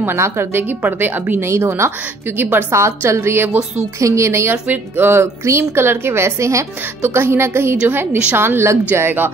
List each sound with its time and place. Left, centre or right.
0.0 s a woman's voice: right
1.4 s speech: right
2.7 s speech: right
4.0 s speech: right